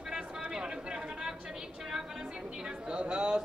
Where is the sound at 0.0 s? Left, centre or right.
Centre.